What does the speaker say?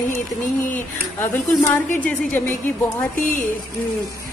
इतनी ही बिल्कुल मार्केट जैसी जमेगी, बहुत ही।